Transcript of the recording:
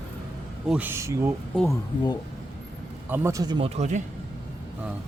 오씨, 이거 안 맞춰주면 어떡하지?